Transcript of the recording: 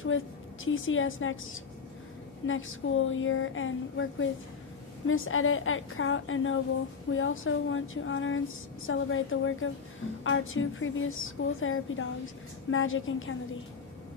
With TCS next school year and work with Miss Edit at Kraut and Noble. We also want to honor and celebrate the work of our two previous school therapy dogs, Magic and Kennedy.